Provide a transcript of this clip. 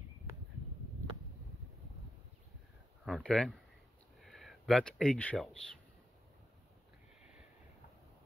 Okay, that's eggshells.